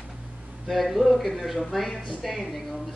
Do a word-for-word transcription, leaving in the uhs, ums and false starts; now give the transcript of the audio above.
They look and there's a man standing on the